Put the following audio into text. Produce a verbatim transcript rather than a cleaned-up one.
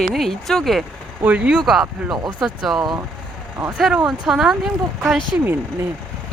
이쪽에 올 이유가 별로 없었죠. 어, 새로운 천안 행복한 시민. 네.